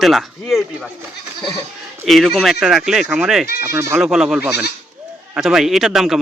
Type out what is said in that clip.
তেলা। ভিআইপি বাচ্চা। এইরকম একটা রাখলে খামারে আপনার ভালো ফলাফল পাবেন। আচ্ছা ভাই, এটার দাম কেমন?